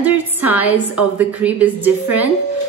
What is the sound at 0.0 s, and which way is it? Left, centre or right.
A woman's voice, centre.